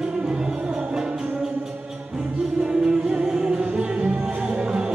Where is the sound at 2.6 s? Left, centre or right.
Centre.